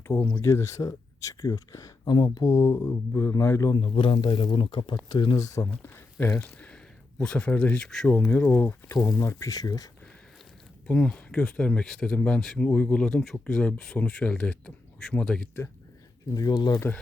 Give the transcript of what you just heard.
Tohumu gelirse çıkıyor. Ama bu naylonla, brandayla bunu kapattığınız zaman eğer bu sefer de hiçbir şey olmuyor. O tohumlar pişiyor. Bunu göstermek istedim. Ben şimdi uyguladım. Çok güzel bir sonuç elde ettim. Hoşuma da gitti. Şimdi yollarda.